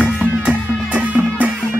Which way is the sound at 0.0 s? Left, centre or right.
Right.